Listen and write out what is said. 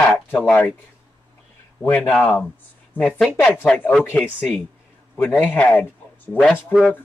Back to like when, man, think back to like OKC when they had Westbrook,